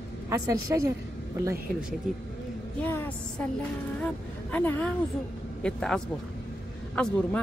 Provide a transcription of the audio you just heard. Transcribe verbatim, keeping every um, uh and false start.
عسل شجر والله حلو شديد. يا سلام، أنا عاوزه. انت اصبر اصبر ما.